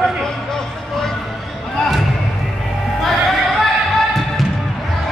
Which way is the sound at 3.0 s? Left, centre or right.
Centre.